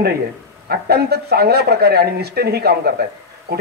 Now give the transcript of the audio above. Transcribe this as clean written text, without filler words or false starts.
मंडळी आहे, अत्यंत चांगल्या प्रकारे आणि निष्ठेने ही काम करतायत. कुठे?